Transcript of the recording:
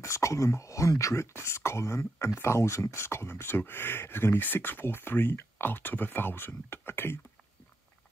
Column, hundredths column, and thousandths column. So it's going to be 643 out of 1,000, okay?